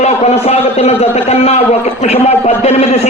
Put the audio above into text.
కొనసాగుతున్న జత కన్నా 1 నిమిషము 18.